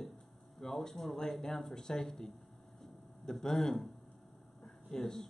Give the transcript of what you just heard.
We always want to lay it down for safety. The boom is